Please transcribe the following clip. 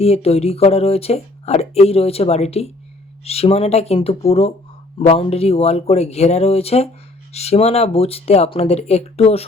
দিয়ে তৈরি করা রয়েছে। আর এই রয়েছে বাড়িটি, সীমানাটা কিন্তু পুরো বাউন্ডারি ওয়াল করে ঘেরা রয়েছে। সীমানা বুঝতে আপনাদের একটুও।